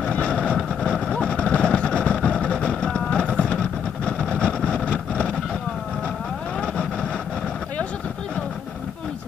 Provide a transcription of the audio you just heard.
Раз. Два. А я уже тут прыгала, вы помните?